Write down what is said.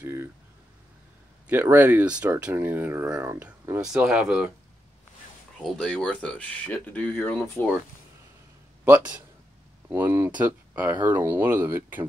To get ready to start turning it around. And I still have a whole day worth of shit to do here on the floor. But one tip I heard on one of the